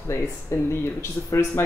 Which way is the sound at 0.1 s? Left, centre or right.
Left.